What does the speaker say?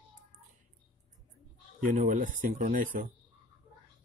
Yun, oh, wala sa synchronize, oh.